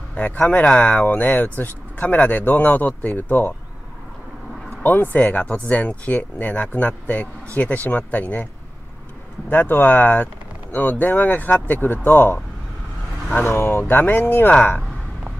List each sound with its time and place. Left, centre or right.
0.1 s speech: centre
4.8 s speech: left
9.5 s speech: left
13.5 s speech: left